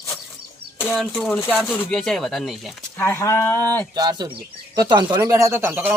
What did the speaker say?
300 400 રૂપિયા છે, વધારે નહીં છે. હાય હાય. 400 રૂપિયા તો તંતો ને બેઠા તો તંતો.